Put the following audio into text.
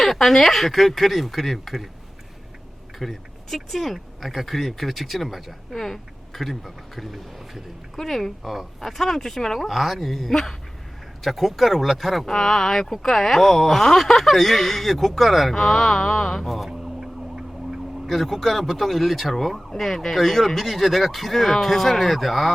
아니에요? 그러니까 그 그림, 그림, 그림, 그림. 직진. 아, 그러니까 그림. 그래, 직진은 맞아. 응. 그림 봐봐. 그림이 어떻게 돼 있는? 그림. 어. 아, 사람 조심하라고? 아니. 자, 고가를 올라타라고. 아, 고가예요? 어. 그러니까 이게 고가라는 거야. 아. 어. 그래서 고가는 보통 1, 2차로. 네. 그러니까 이걸 미리 이제 내가 길을 계산을 해야 돼. 아.